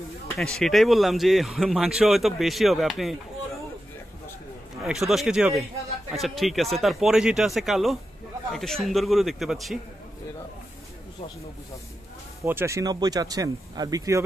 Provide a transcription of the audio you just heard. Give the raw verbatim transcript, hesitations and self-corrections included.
হ্যাঁ, সেটাই বললাম যে মাংস হয়তো বেশি হবে, আপনি একশো দশ কেজি হবে। আচ্ছা ঠিক আছে। তারপরে যেটা আছে কালো, একটা সুন্দর গরু দেখতে পাচ্ছি। পঁচাশি নব্বই চাচ্ছেন, আর বিক্রি হবে।